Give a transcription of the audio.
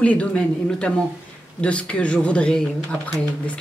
Les domaines, et notamment de ce que je voudrais après.